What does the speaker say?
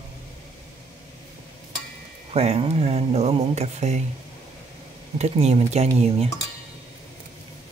Khoảng nửa muỗng cà phê. Mình thích nhiều mình cho nhiều nha.